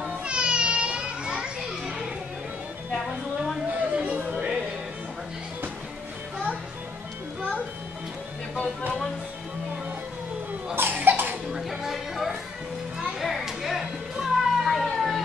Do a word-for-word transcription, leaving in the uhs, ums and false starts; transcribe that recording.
That one's a little one? This one's a little one? Both, both. They're both little ones? You can ride your horse? Very good.